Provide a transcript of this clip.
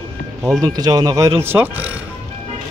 Алдыңкы жагына кайрылсак.